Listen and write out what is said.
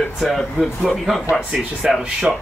That the block, you can't quite see, it's just out of shot.